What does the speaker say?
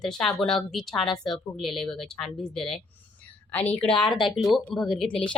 तर शाबून अगदी छान असं फुगलेलं आहे बघा, छान भिजलेलं आहे. आणि इकडं अर्धा किलो भगर घेतलेली.